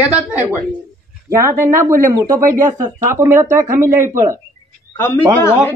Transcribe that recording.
કહેતા જ નહીં કોઈ. જ્યાં તને ના બોલે મોટો ભાઈ, બે સાપો મેળે તોય ખમી લેવી પડે. ખમી. પણ.